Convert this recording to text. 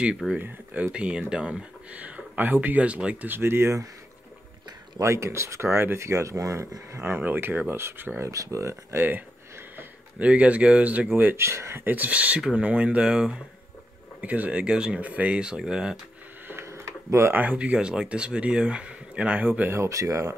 Super OP and dumb. I hope you guys like this video. Like and subscribe if you guys want. I don't really care about subscribes, but hey. There you guys go is the glitch. It's super annoying though, because it goes in your face like that. But I hope you guys like this video, and I hope it helps you out.